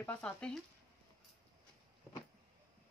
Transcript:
पास आते हैं।